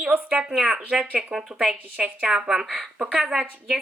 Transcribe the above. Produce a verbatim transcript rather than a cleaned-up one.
I ostatnia rzecz, jaką tutaj dzisiaj chciałam Wam pokazać, jest